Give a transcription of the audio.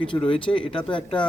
কিছু রয়েছে। এটা তো একটা।